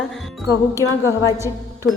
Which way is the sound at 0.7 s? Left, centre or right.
Centre.